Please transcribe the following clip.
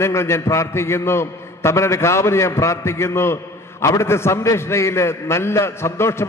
ഞാൻ പ്രാർത്ഥിക്കുന്നു. തമ്പുരാന്റെ കാവൽ ഞാൻ പ്രാർത്ഥിക്കുന്നു. അവിടുത്തെ സംരക്ഷണയിൽ നല്ല സന്തോഷം.